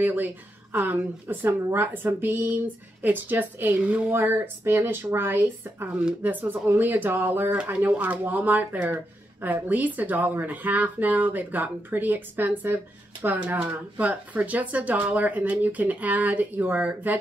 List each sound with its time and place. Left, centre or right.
0.0 s speech: right